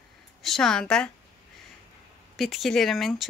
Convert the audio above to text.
Şu anda bitkilerimin